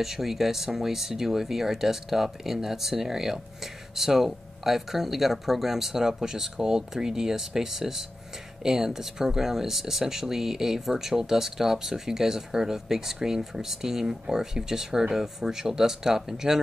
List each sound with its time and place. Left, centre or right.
0.0 s speech: centre